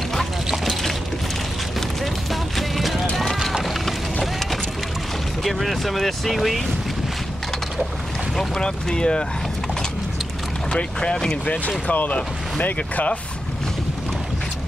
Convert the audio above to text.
Get rid of some of this seaweed. Open up the great crabbing invention called a mega cuff.